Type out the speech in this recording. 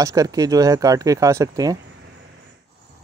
करके जो है काट के खा सकते हैं।